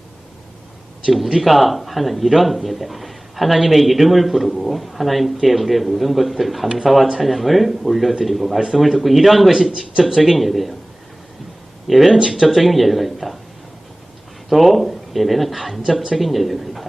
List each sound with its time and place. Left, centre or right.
1.1 s speech: centre
9.5 s speech: centre
10.2 s speech: centre
11.9 s speech: centre
14.5 s speech: centre